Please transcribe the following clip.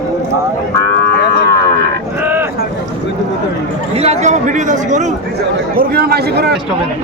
আজকে আমার ভিডিও আছে গরু গরু কেনার মাসে করে।